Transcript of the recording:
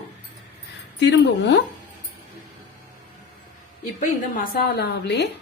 திரும்பவும் இப்ப இந்த மசாலாவிலே